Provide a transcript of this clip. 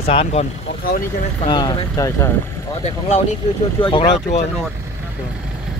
สารก่อน ของเขานี่ใช่ไหมฝั่งนี้ใช่ไหม ใช่ใช่ อ๋อแต่ของเรานี่คือชัวร์ๆ ของเราชัวร์ เป็นโฉนด